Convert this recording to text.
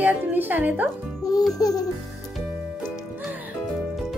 Nishan itu.